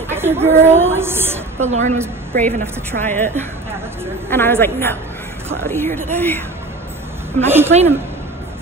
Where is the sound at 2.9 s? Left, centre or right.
Right.